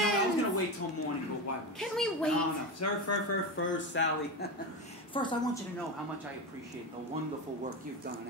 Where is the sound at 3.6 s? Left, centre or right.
Left.